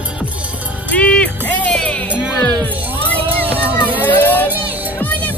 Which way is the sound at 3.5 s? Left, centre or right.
Left.